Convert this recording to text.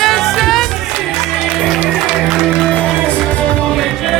Sensiz.